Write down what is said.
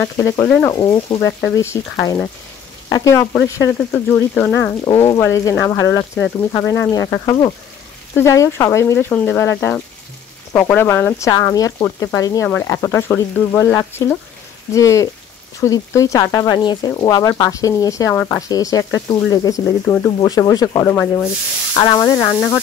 খেলে করলে না ও খুব একটা বেশি খায় না, একে অপরের সাথে তো জড়িত না। ও বলে যে না ভালো লাগছে না, তুমি খাবে না আমি একা খাবো। তো যাই হোক, সবাই মিলে সন্ধেবেলাটা পকোড়া বানালাম। চা আমি আর করতে পারিনি, আমার এতটা শরীর দুর্বল লাগছিল যে সুদীপ্তই চাটা বানিয়েছে। ও আবার পাশে নিয়ে এসে আমার পাশে এসে একটা টুল রেখেছিল যে তুমি একটু বসে বসে করো মাঝে মাঝে। আর আমাদের রান্নাঘর।